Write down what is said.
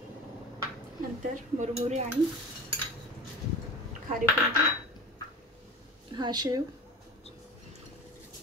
नंतर मुरमुरे आणि खारीक हा शेव.